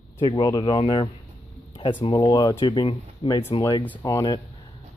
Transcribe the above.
TIG welded it on there. Had some little tubing, made some legs on it.